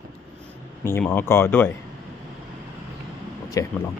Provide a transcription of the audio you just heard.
มีมอกด้วย โอเค มาลอง